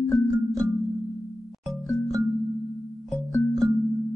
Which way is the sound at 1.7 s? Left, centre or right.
Centre.